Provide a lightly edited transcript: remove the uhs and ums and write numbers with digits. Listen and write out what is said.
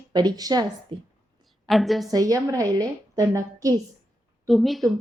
परीक्षा असते आणि जर संयम राहिले तर नक्कीच तुम्ही.